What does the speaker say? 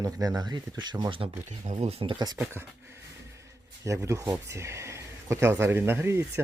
Не нагріти, тут ще можна бути. На вулиці там така спека, як в духовці. Котел зараз він нагріється.